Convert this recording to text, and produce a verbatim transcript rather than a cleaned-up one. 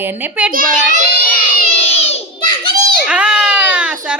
એને પેટ ભર. હા, સરસ.